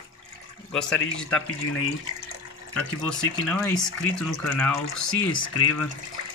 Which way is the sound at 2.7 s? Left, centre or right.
Centre.